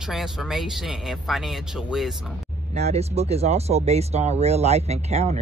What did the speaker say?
Transformation, and Financial Wisdom. Now, this book is also based on real life encounters.